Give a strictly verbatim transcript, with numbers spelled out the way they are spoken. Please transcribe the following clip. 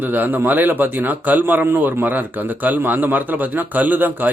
அந்த மலையில் பார்த்தீங்கன்னா கல் மரம்னு ஒரு மரம் இருக்குது. அந்த கல் அந்த மரத்தில் பார்த்தீங்கன்னா கல் தான் காய்.